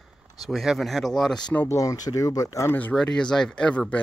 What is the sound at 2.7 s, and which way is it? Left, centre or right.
Speech, left.